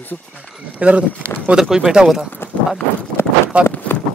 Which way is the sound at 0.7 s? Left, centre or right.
Right.